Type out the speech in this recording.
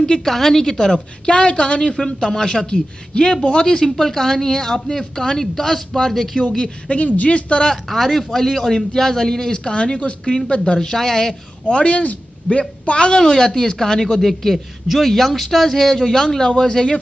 की कहानी की तरफ। क्या है कहानी फिल्म तमाशा की? ये बहुत ही सिंपल कहानी है, आपने कहानी 10 बार देखी होगी, लेकिन जिस तरह आरिफ अली और इम्तियाज़ अली ने इस कहानी को स्क्रीन पर दर्शाया है, ऑडियंस पागल हो जाती है इस कहानी को देख के। जो यंगस्टर्स है, जो यंग लवर्स है, ये।